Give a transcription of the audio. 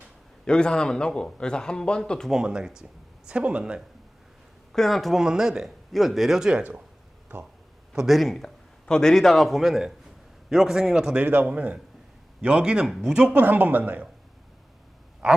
여기서 하나 만나고 여기서 한 번 또 두 번 만나겠지. 세 번 만나요. 그냥 한 두 번 만나야 돼. 이걸 내려줘야죠. 더 내립니다. 더 내리다가 보면은 이렇게 생긴 거 더 내리다 보면은 여기는 무조건 한 번 만나요.